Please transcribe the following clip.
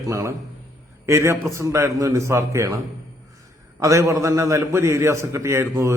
ആണ്. ഏരിയ പ്രസിഡന്റായിരുന്നത് നിസാർക്കയാണ്. അതേപോലെ തന്നെ നിലമ്പൂർ ഏരിയ സെക്രട്ടറി ആയിരുന്നത്.